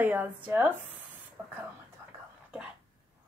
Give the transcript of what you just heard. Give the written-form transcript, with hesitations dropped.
Yazacağız. Bakalım, hadi bakalım. Gel.